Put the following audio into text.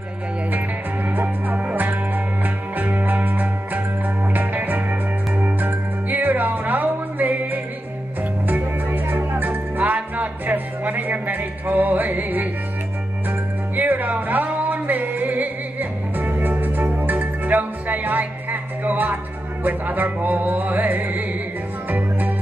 You don't own me. I'm not just one of your many toys. You don't own me. Don't say I can't go out with other boys.